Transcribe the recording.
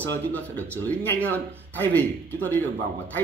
Sơ chúng ta sẽ được xử lý nhanh hơn, thay vì chúng ta đi đường vòng và thay.